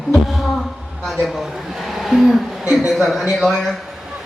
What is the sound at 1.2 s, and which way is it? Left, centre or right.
A man's voice, centre.